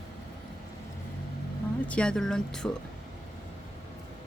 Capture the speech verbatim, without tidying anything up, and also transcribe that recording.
어, 지아돌론 투.